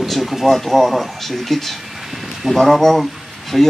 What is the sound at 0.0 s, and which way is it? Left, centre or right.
Speech, centre.